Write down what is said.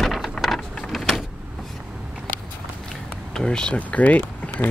Doors shut great.